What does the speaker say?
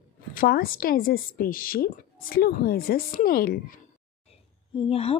Fast as a spaceship, slow as a snail. यहाँ।